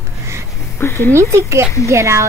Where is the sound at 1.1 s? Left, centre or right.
Right.